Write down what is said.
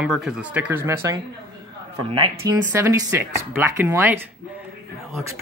Because the sticker's missing. From 1976, black and white. And it looks